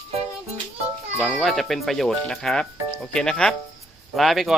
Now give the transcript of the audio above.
หวังว่าจะเป็นประโยชน์นะครับ โอเคนะครับ ลาไปก่อน